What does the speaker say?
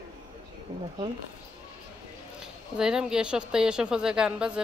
দেখুন, যাইরাম গিয়া সপ্তাহে এসব যে গান বাজে।